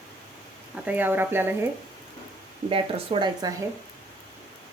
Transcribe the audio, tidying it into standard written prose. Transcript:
आता यावर आपल्याला हे बॅटर सोडायचं आहे.